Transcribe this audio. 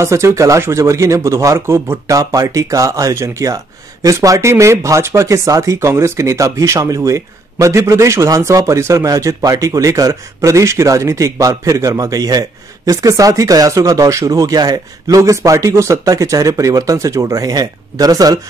सचिव कैलाश विजयवर्गीय ने बुधवार को भुट्टा पार्टी का आयोजन किया। इस पार्टी में भाजपा के साथ ही कांग्रेस के नेता भी शामिल हुए। मध्य प्रदेश विधानसभा परिसर में आयोजित पार्टी को लेकर प्रदेश की राजनीति एक बार फिर गर्मा गई है। इसके साथ ही कयासों का दौर शुरू हो गया है। लोग इस पार्टी को सत्ता के चेहरे परिवर्तन से जोड़ रहे हैं। दरअसल।